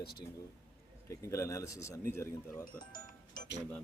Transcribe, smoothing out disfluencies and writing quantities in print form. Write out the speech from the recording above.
Testing, technical analysis అన్నీ జరిగిన తర్వాత మేము దాన్ని.